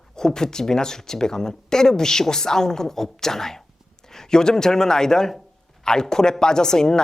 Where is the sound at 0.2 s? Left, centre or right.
Centre.